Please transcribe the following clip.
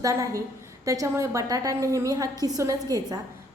नाही. त्याच्यामुळे बटाटा नेहमी हा खिसूनच घ्यायचा.